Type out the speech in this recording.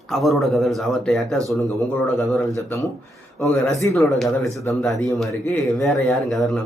அவரோட கதறல் அவர்கிட்ட யார்ட்டா சொல்லுங்கள், உங்களோட கதறல் சத்தமும் உங்கள் ரசிகர்களோட கதறல் சத்தம் தான் அதிகமாக இருக்குது, வேற யாரும் கதறின.